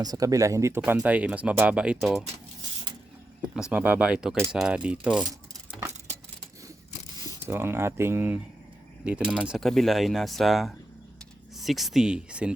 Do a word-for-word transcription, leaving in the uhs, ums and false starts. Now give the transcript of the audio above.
Sa kabila, hindi to pantay eh, mas mababa ito. Mas mababa ito kaysa dito. So ang ating dito naman sa kabila ay nasa sixty.